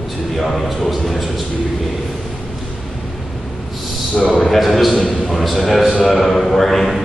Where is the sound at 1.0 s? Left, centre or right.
Centre.